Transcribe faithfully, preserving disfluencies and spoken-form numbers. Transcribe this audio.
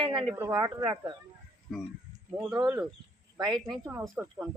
అయిందండి ఇప్పుడు వాటర్ రాక. మూడు రోజులు బయట నుంచి మోసుకొచ్చుకుంటాం.